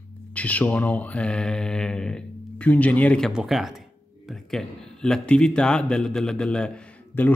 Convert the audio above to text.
Ci sono più ingegneri che avvocati, perché l'attività dello